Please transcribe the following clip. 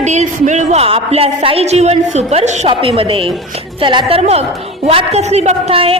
Deals मिळवा आपल्या साई जीवन super शॉपीमध्ये. चला तर मग, वाट कसली बघताय?